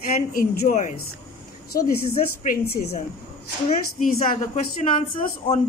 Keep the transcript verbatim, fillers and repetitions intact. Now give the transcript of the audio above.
And enjoys. So this is the spring season. Students, these are the question answers on.